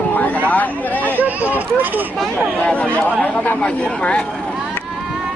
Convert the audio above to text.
ก็ได้ ก็มาอยู่ไหม